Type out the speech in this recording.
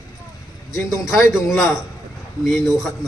Jingdung thaidung la minu khat na.